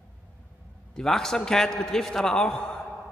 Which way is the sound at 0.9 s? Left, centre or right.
Centre.